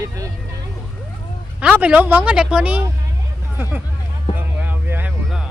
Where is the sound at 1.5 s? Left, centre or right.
Centre.